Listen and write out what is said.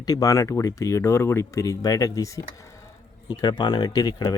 Bonnet కూడా ఇప్పిరి, door కూడా ఇప్పిరి, బయటకు తీసి ఇక్కడ పాన పెట్టిరు, ఇక్కడ.